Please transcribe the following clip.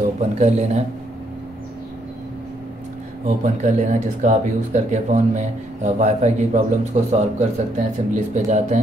Open कर लेना है, जिसका आप यूज़ करके फ़ोन में वाईफाई की प्रॉब्लम्स को सॉल्व कर सकते हैं। सिंपली इस पे जाते हैं।